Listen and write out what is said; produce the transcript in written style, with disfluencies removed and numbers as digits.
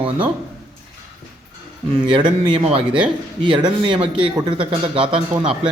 ಎರಡನೇ ನಿಯಮವಾಗಿದೆ. ಈ ಎರಡನೇ ನಿಯಮಕ್ಕೆ ಕೊಟ್ಟಿರ್ತಕ್ಕಂಥ ಘಾತಾಂಕವನ್ನು ಅಪ್ಲೈ.